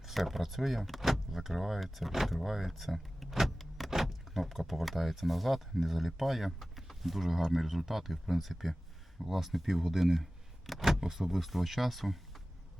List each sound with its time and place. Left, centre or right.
0.0 s speech: centre
3.4 s vehicle: centre
3.8 s speech: centre